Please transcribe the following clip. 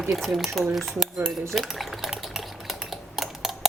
Getirmiş oluyorsunuz böylece.